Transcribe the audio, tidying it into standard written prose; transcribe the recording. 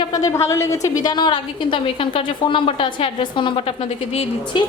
আপনাদের ভালো লেগেছে। বিদায় নেওয়ার আগে কিন্তু আমি এখানকার যে ফোন নাম্বারটা আছে, অ্যাড্রেস ফোন নাম্বারটা আপনাদেরকে দিয়ে দিচ্ছি।